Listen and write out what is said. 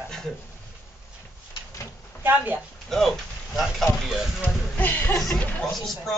Cambia. No, not cambia. Brussels sprouts.